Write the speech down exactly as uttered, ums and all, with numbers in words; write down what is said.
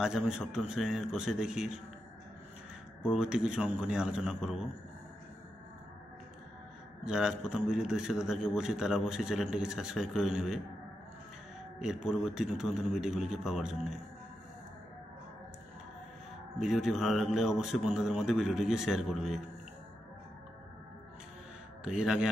আজ আমি সপ্তম শ্রেণীর কষে দেখির পরবর্তী কিছু অঙ্ক নিয়ে আলোচনা করব। যারা আজ প্রথম ভিডিও দেখছে তাদেরকে বলছি, তারা অবশ্যই চ্যানেলটিকে সাবস্ক্রাইব করে নেবে এর পরবর্তী নতুন নতুন ভিডিওগুলিকে পাওয়ার জন্যে। ভিডিওটি ভালো লাগলে অবশ্যই বন্ধুদের মধ্যে ভিডিওটিকে শেয়ার করবে। তো এর আগে।